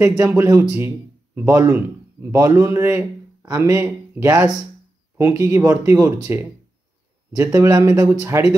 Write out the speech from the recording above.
Example ହେଉଛି balloon. ବଲୁନ୍ରେ ଆମେ gas ଫୁଙ୍କିକି ଭର୍ତ୍ତି କରୁଛେ। ଯେତେବେଳେ ଆମେ ତାକୁ ଛାଡ଼ି।